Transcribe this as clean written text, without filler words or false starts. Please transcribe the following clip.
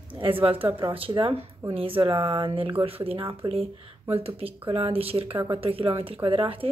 È svolto a Procida, un'isola nel Golfo di Napoli molto piccola, di circa 4 km quadrati.